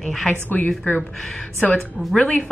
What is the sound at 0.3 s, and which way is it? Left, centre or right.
Speech, left.